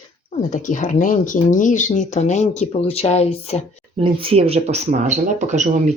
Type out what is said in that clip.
Вони такі гарненькі, ніжні, тоненькі получаються. Млинці я вже посмажила, покажу вам,